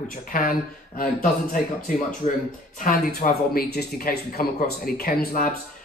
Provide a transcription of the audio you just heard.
Which I can. Doesn't take up too much room. It's handy to have on me just in case we come across any chems labs.